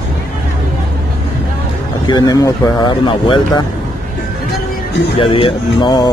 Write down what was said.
Aquí venimos pues a dar una vuelta. Ya no.